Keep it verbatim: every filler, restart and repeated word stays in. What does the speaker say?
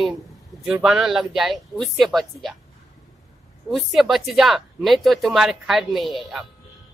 जुर्माना लग जाए, उससे बच जा, उससे बच जा, नहीं तो तुम्हारे खैर नहीं है। अब।